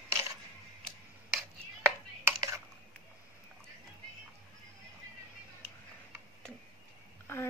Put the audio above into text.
আর।